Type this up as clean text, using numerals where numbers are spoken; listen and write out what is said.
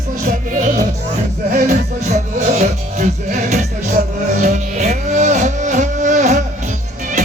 Saçlarını, güzelim saçlarını, güzelim saçlarını.